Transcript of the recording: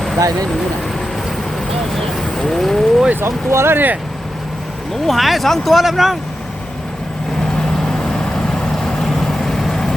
ได้ไหมหนูน่ะ โอ้ยสองตัวแล้วนี่ หนูหายสองตัวแล้วน้อง